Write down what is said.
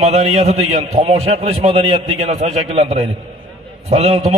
Madaniyati degan, tomosha qilish madaniyati degan narsani shakllantiraylik. Sizlardan iltimos.